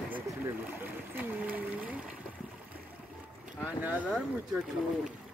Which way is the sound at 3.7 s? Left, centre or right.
Right.